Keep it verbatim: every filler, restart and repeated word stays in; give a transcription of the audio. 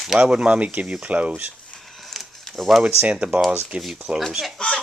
Why would Mommy give you clothes? Or why would Santa Claus give you clothes? Okay, but.